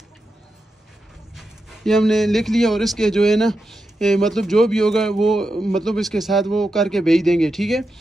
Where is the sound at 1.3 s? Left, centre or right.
Centre.